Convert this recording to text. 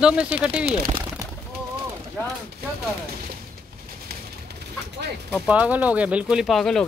में से कटी हुई है। यार क्या कर रहा है? वो पागल हो गया, बिल्कुल ही पागल हो।